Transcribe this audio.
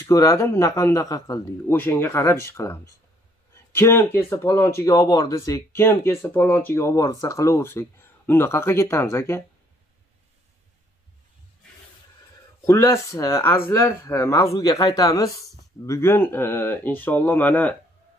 Ko'radi, bunaqa bunaqa qil deydi. O'shanga qarab ish qilamiz. Kim kelsa palonchiga olib bor desak, kim kelsa palonchiga olib bor desa qilaversak, unda qayerga ketamiz aka? Xullas, azizlar, mavzuga qaytamiz. Bugun inshaalloh mana.